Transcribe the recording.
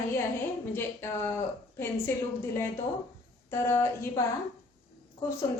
आहे, म्हणजे fancy look दिलाय तो. तर ही पहा, खूप सुंदर.